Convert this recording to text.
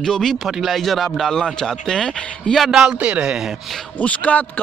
जो भी फर्टिलाइज़र आप डालना चाहते हैं या डालते रहे हैं उसका।